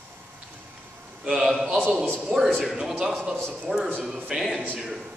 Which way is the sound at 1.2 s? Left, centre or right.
Centre.